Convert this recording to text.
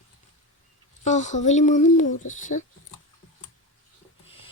Aa, havalimanı mı orası?